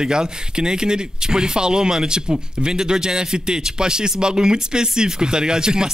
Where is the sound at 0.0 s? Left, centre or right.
Centre.